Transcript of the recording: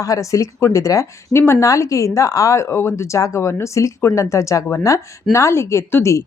ಆಹಾರ ಸಿಲುಕಿಕೊಂಡಿದ್ರೆ ನಿಮ್ಮ ನಾಲಿಗೆಯಿಂದ ಆ ಒಂದು ಜಾಗವನ್ನು, ಸಿಲುಕಿಕೊಂಡಂಥ ಜಾಗವನ್ನು ನಾಲಿಗೆ ತುದಿ.